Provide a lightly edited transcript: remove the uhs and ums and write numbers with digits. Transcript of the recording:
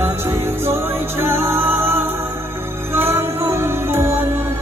Chỉ dối trá, sáng cũng buồn.